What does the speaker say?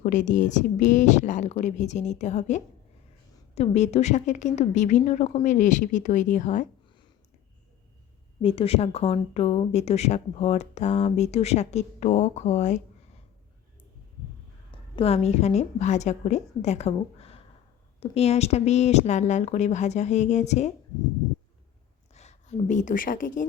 করে দিয়েছি, বেশ লাল করে ভেজে নিতে হবে। তো বেতো শাকের কিন্তু বিভিন্ন রকমের রেসিপি তৈরি হয়। বেতো শাক ঘন্ট, বেতো শাক ভর্তা, বেতো শাকের টক হয়। তো আমি এখানে ভাজা করে দেখাবো। তো পেঁয়াজটা বেশ লাল লাল করে ভাজা হয়ে গেছে। আর বেতো শাকে কিন্তু